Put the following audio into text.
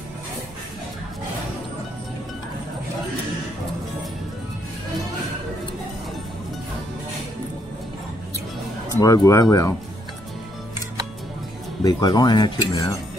我的牛仔血哦，袂怪讲会出名。